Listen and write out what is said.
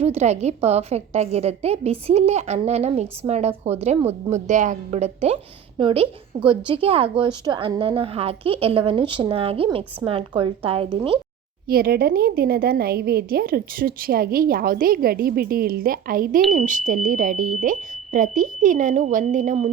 ಉದುರುದ್ರಾಗಿ ಪರ್ಫೆಕ್ಟಾಗಿರುತ್ತೆ. ಬಿಸಿಲೇ ಅನ್ನನ ಮಿಕ್ಸ್ ಮಾಡೋಕ್ಕೆ ಹೋದರೆ ಮುದ್ದು ಮುದ್ದೆ ಆಗಿಬಿಡುತ್ತೆ. ನೋಡಿ, ಗೊಜ್ಜಿಗೆ ಆಗುವಷ್ಟು ಅನ್ನನ ಹಾಕಿ ಎಲ್ಲವನ್ನು ಚೆನ್ನಾಗಿ ಮಿಕ್ಸ್ ಮಾಡ್ಕೊಳ್ತಾ ಇದ್ದೀನಿ. ಎರಡನೇ ದಿನದ ನೈವೇದ್ಯ ರುಚಿ ರುಚಿಯಾಗಿ ಯಾವುದೇ ಗಡಿಬಿಡಿ ಇಲ್ಲದೆ 5 ನಿಮಿಷದಲ್ಲಿ ರೆಡಿ ಇದೆ. ಪ್ರತಿದಿನವೂ ಒಂದಿನ.